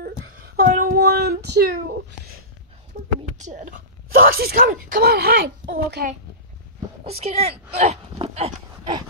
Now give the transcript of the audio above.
I don't want him to. We're gonna be dead. Foxy's coming! Come on, hide! Oh, okay. Let's get in.